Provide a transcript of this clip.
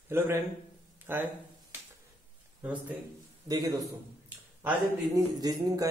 Hello friend, हाय, नमस्ते। देखिए दोस्तों, आज हम रीजनिंग का।